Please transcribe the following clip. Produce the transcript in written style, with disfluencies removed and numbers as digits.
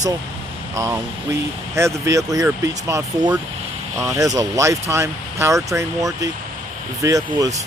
We have the vehicle here at Beechmont Ford. It has a lifetime powertrain warranty. The vehicle is